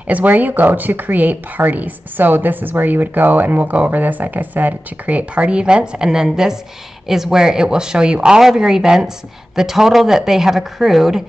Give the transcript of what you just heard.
is where you go to create parties. So this is where you would go, and we'll go over this, like I said, to create party events. And then this is where it will show you all of your events, the total that they have accrued.